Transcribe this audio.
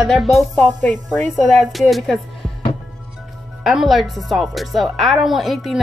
They're both sulfate free, so that's good because I'm allergic to sulfur. So I don't want anything.